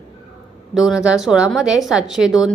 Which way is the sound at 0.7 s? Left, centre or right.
Centre.